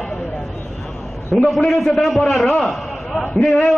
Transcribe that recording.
உங்க புள்ளைகள் சேர்த்தானே போராடுறோம். இங்க.